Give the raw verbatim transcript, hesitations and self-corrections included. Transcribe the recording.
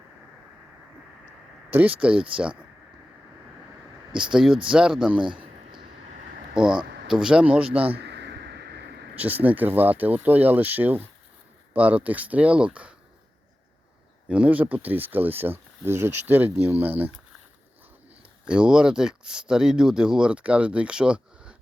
тріскаються і стають зернами, о, то вже можна чесник рвати. Ото я лишив пару тих стрілок, і вони вже потріскалися. Десь вже чотири дні в мене. І говорять, як старі люди говорять, кажуть, якщо